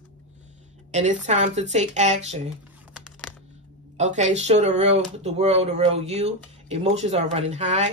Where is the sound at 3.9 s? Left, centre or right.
Right.